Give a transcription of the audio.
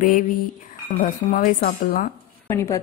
Gravy நம்ம சும்மாவே சாப்பிட்லாம். பண்ணி பார்த்து.